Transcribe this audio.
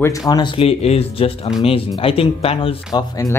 Which honestly is just amazing. I think panels of